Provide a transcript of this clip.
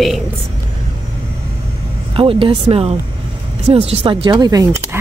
Beans. Oh, it does smell. It smells just like jelly beans.